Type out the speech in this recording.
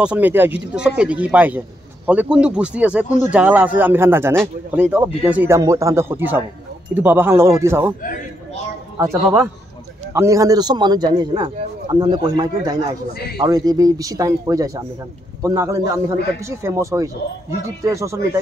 Social media, YouTube te sob ke dikhi pai ase. Hoile kuntu bosti ase, kuntu jaga la ase, ami khan najane. Hoile etu olop details eta moi tahan te hudi sabo. Etu baba khan logot hudi sabo. Acha baba, apni khan etu sob manu jani ase na? Apni khan toh Kohima ke jai na aise. Aru yate bi bishi time hoi jaise apni khan. To Nagaland te apni khan ekta bishi famous hoi ase. YouTube te, social media.